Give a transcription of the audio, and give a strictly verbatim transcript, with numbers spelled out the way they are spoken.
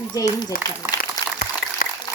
Jai Hind, Jai Karnataka.